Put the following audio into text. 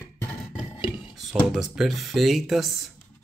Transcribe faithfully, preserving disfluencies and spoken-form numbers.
Soldas perfeitas.